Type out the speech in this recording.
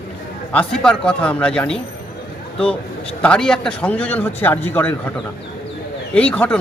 আসিপার কথা আমরা জানি, তো তারই একটা সংযোজন হচ্ছে আরজিকরের ঘটনা। এই ঘটনা।